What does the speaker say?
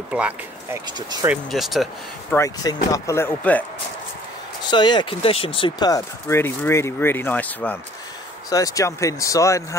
Black extra trim just to break things up a little bit. So yeah, condition superb. Really, really, really nice van. So let's jump inside and